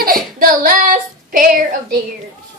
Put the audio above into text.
The last pair of deers.